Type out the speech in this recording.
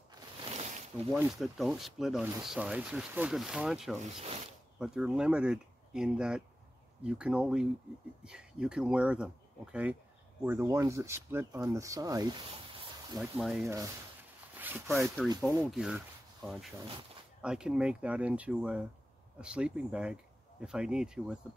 The ones that don't split on the sides, they're still good ponchos, but they're limited in that you can wear them, okay? Where the ones that split on the side, like my proprietary BoloGear poncho, I can make that into a sleeping bag if I need to with the